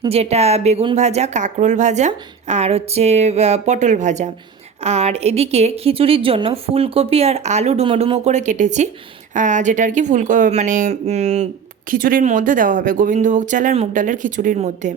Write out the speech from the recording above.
যেটা বেগুন ভাজা, কাঁকরোল ভাজা আর হচ্ছে পটল ভাজা। আর এদিকে খিচুড়ির জন্য ফুলকপি আর আলু ডুমো ডুমো করে কেটেছি, যেটা আর কি মানে খিচুড়ির মধ্যে দেওয়া হবে, গোবিন্দভোগ চাল আর মুগ ডালের খিচুড়ির মধ্যে।